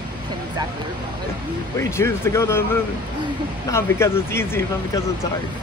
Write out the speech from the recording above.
Can't exactly recall it. We choose to go to the moon. Not because it's easy, but because it's hard.